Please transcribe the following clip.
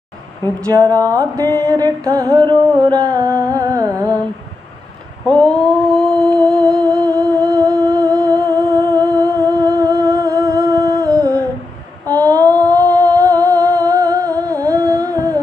जरा देर ठहरो राम हो। आ।